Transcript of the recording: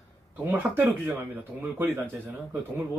동물 학대로 규정합니다. 동물 권리단체에서는. 그 동물